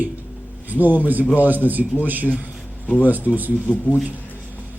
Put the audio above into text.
Знову ми зібрались на цій площі провести у світлу путь.